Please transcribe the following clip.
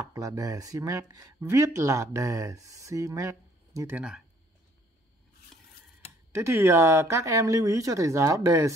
Là decimet, viết là decimet như thế này. Thế thì các em lưu ý cho thầy giáo.